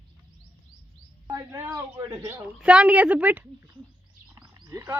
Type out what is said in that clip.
काय लय अवघड आहे अहो. सांडग्याचं पीठ. हे काय?